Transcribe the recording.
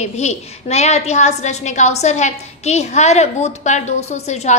भी नया इतिहास रचने का अवसर है कि हर बूथ पर 200 से ज्यादा।